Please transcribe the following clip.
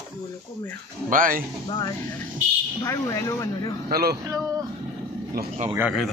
Bye. Bye. Bye, hello भन्नु। Hello. Hello. ल, अब गएको है त।